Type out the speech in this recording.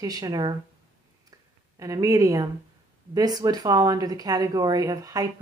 Practitioner and a medium, this would fall under the category of